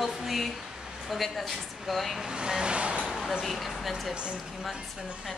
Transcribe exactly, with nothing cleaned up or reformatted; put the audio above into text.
Hopefully we'll get that system going and they'll be implemented in a few months when the plant.